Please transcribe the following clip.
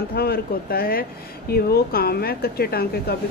Kantha work होता है, ये वो काम है, कच्चे टांके का भी।